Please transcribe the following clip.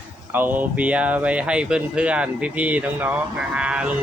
เอาเบียร์ไปให้เพื่อนๆ พี่ๆ น้องๆ อาๆ